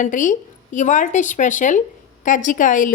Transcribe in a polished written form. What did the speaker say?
తండ్రి ఇవాల్టి స్పెషల్ కజ్జికాయలు.